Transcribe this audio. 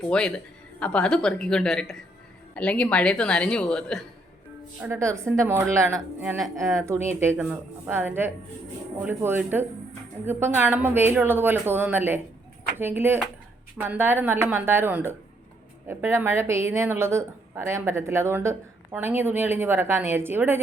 പോയത്. അപ്പോൾ അത് പെറുക്കിക്കൊണ്ട് വരട്ടെ, അല്ലെങ്കിൽ മഴയത്ത് നനഞ്ഞു പോകുന്നത്. അവിടെ ടെറസിന്റെ മുകളിലാണ് ഞാൻ തുണി ഇട്ടേക്കുന്നത്. അപ്പോൾ അതിന്റെ മുകളിൽ പോയിട്ട് നിങ്ങൾക്കിപ്പം കാണുമ്പം വെയിലുള്ളത് പോലെ തോന്നുന്നല്ലേ, പക്ഷേങ്കിൽ മന്ദാരം നല്ല മന്ദാരമുണ്ട്. എപ്പോഴാണ് മഴ പെയ്യുന്നതെന്നുള്ളത് പറയാൻ പറ്റത്തില്ല. അതുകൊണ്ട് ഉണങ്ങിയ തുണികളിഞ്ഞ് പറക്കാമെന്ന് വിചാരിച്ചു. ഇവിടെ.